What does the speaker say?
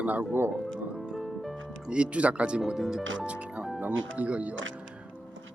하고 입주 작가 집 어딘지 보여줄게. 너무 이거.